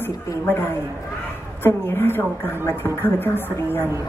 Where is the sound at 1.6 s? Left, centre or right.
Left.